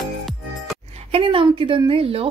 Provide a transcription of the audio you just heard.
ഇനി നമുക്കിതൊന്ന് ലോ